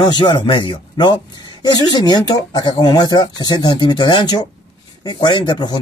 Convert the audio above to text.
No lleva los medios, ¿no? Es un cimiento, acá como muestra, 60 centímetros de ancho, 40 de profundidad.